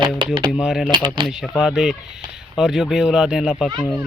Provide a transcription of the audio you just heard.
اور جو بیمار ہیں اللہ پاک انہیں شفا دے، اور جو بے اولاد ہیں اللہ پاک انہیں۔